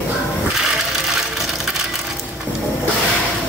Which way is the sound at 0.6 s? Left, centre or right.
Centre.